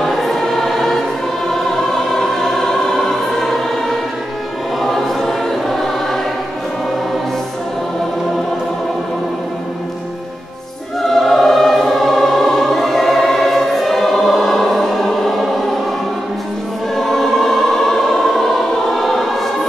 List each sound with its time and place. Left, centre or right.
0.0 s choir: centre
1.5 s music: centre
4.8 s choir: centre
11.1 s choir: centre
16.9 s choir: centre